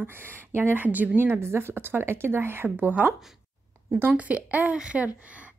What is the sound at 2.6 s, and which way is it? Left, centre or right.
Speech, right.